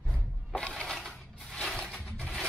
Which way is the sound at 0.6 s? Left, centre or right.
Centre.